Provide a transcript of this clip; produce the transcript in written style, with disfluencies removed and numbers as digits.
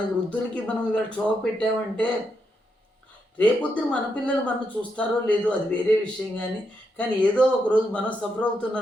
వృద్ధులకి మనం ఇవాళ క్షోభ పెట్టామంటే రేపొద్దున మన పిల్లలు మనం చూస్తారో లేదో అది వేరే విషయం. కానీ ఏదో ఒకరోజు మనం సఫర్ అవుతున్న.